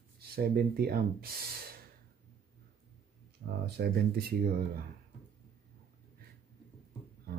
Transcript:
70 amps. 70 siguro.